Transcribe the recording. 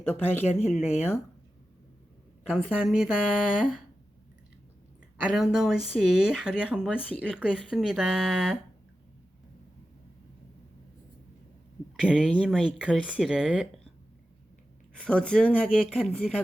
또 발견했네요. 감사합니다. 아름다운 시 하루에 한 번씩 읽고 있습니다. 별님의 글씨를 소중하게 간직하고.